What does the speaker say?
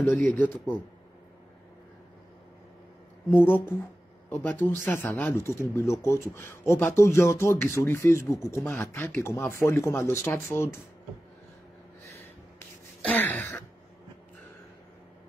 Lọ ilé ẹjọ́ tó pọ̀. Mo rọ́kú ọba tó ń sàṣàràlù tó tún gbé lọ kóòtù, ọba tó yan tọ́ọ̀gì sórí Facebook kó máa àtàkì, kó máa fọ́lé, kó máa lọ Stratford.